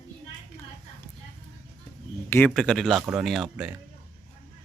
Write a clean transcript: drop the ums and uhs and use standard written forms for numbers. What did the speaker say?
Gift કરી લાકડોની આપણે.